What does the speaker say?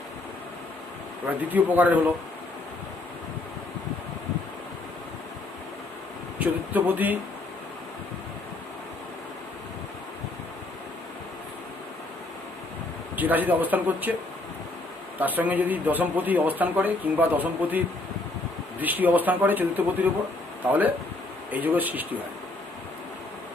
এবার দ্বিতীয় প্রকারের হলো চতুর্থপতি যে রাশিতে অবস্থান করছে তার সঙ্গে যদি দশমপতি অবস্থান করে কিংবা দশমপতির দৃষ্টি অবস্থান করে চতুর্থপতির উপর, তাহলে এই যোগের সৃষ্টি হয়।